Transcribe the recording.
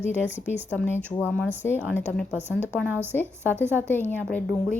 બધી રેસિપીઝ તમને જોવા મળશે અને તમને પસંદ પણ આવશે. સાથે સાથે અહીંયા આપણે ડુંગળી.